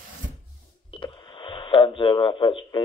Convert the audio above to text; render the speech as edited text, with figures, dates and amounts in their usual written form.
NJMFHB.